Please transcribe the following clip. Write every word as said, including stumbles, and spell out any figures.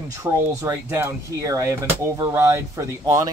Controls right down here. I have an override for the awning.